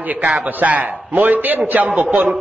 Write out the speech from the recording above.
ជាការប្រសើរ។ មួយទៀតចិញ្ចឹមប្រពន្ធ។